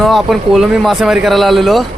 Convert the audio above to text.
आपण कोलंबी मासेमारी करायला आलेलो.